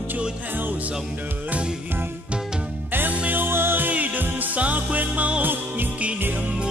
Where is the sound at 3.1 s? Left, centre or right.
Right.